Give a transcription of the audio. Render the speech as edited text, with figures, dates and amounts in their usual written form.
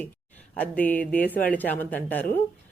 అది దేశవాళి చామంతి అంటారు.